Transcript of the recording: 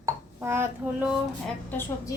ভাত হলো, একটা সবজি।